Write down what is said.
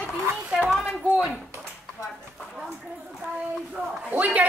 Minte, oameni buni! Am crezut că e joc. Uite.